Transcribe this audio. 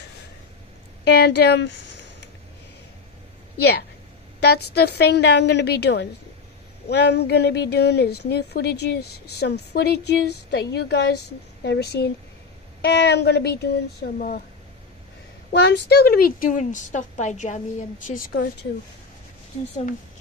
And, yeah, that's the thing that I'm going to be doing. What I'm going to be doing is new footages, some footages that you guys never seen. And I'm going to be doing some, well, I'm still going to be doing stuff by Jammy. I'm just going to do some.